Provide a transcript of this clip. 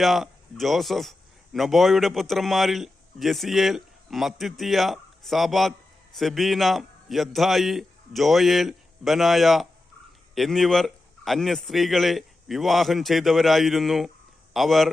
Joseph. നൊബോയുടെ പുത്രന്മാരിൽ ജെസിയേൽ, മത്തിത്തിയ, സാബാത്ത്, Sebina, യദ്ദായി, Joel, ബനായ എന്നിവർ അന്യസ്ത്രീകളെ വിവാഹം ചെയ്തവരായിരുന്നു. അവർ.